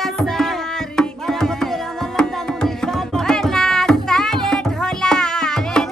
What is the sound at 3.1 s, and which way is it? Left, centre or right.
Music, centre.